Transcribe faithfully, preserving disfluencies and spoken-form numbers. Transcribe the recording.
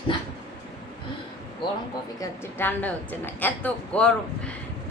গরম কফি খাচ্ছে, ঠান্ডা হচ্ছে না, এত গরম।